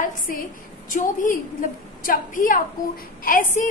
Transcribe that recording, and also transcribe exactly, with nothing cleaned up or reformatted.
से जो भी मतलब जब भी आपको ऐसे।